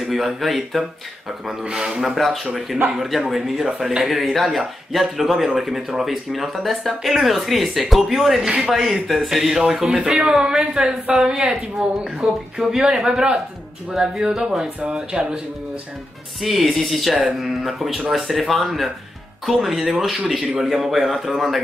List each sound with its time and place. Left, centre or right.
0.0 s speech: centre
1.5 s a woman's voice: centre
2.1 s speech: centre
8.5 s a woman's voice: centre
9.0 s a woman's voice: centre
9.8 s a woman's voice: right
16.3 s a woman's voice: centre